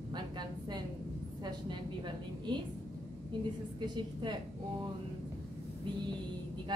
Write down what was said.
Man kann sehen sehr schnell, wie Berlin ist in dieser Geschichte und wie die